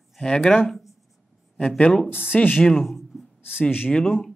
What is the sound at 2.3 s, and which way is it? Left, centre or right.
Speech, left.